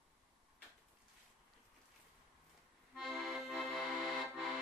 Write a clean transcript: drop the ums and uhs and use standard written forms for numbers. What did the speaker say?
(no speech)